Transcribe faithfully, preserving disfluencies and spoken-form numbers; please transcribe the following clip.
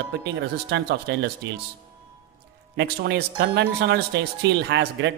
Pitting resistance of stainless steels. Next one is conventional steel has great.